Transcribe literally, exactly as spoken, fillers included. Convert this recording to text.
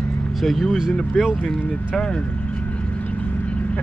So you was in the building and it turned.